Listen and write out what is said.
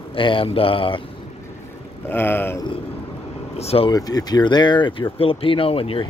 And so if you're there, if you're Filipino and you're